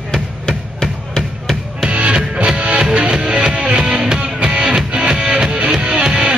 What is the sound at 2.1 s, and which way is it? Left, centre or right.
Music, right.